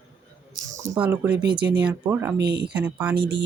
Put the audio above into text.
খুব ভালো করে ভেজে নেওয়ার পর আমি এখানে পানি দিয়ে।